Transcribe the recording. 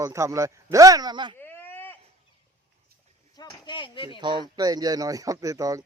องทำอะไรเดินมามา ชอบแกล้งด้วยนี่ ทองแกล้งยายหน่อยครับยายทอง